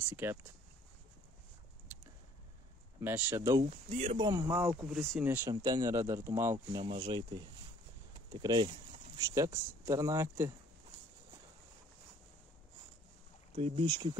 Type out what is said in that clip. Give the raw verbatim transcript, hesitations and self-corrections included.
Išsikept. Mes čia daug dirbom, malkų prisinešėm, ten yra dar tų malkų nemažai, tai tikrai užteks per naktį. Tai biškį.